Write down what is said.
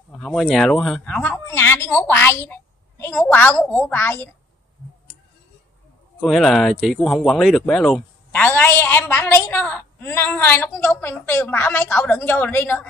Không ở nhà luôn hả? Không ở nhà, đi ngủ hoài vậy đó. Đi ngủ hoài, ngủ bụi hoài vậy đó. Có nghĩa là chị cũng không quản lý được bé luôn. Trời ơi, em quản lý nó hơi nó cũng trốn mày mất tiêu, bảo mấy cậu đừng vô rồi đi nữa.